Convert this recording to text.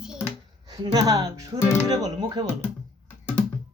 না, সুরে সুরে বলো, মুখে বলো।